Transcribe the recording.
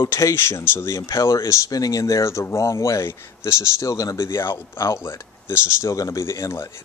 Rotation, so the impeller is spinning in there the wrong way. This is still going to be the outlet. This is still going to be the inlet.